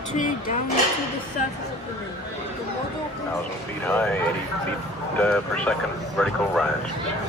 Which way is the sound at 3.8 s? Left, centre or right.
Centre.